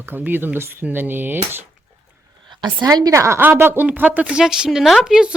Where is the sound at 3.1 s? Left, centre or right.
Right.